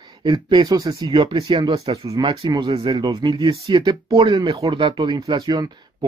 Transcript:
El peso se siguió apreciando hasta sus máximos desde el 2017 por el mejor dato de inflación.